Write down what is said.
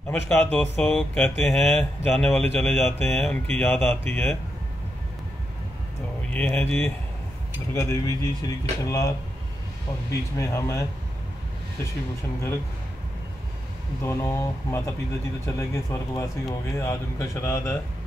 नमस्कार दोस्तों, कहते हैं जाने वाले चले जाते हैं, उनकी याद आती है। तो ये हैं जी दुर्गा देवी जी, श्री किशन लाल, और बीच में हम हैं शशि भूषण गर्ग। दोनों माता पिता जी तो चले गए, स्वर्गवासी हो गए। आज उनका श्राद्ध है।